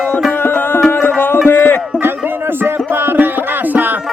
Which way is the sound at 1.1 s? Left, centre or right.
Left.